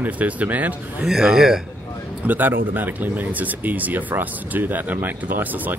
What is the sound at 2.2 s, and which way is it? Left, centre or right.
Speech, right.